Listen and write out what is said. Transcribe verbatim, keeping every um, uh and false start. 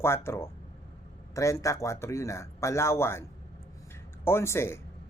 four. thirty-four yun ah. Palawan, eleven.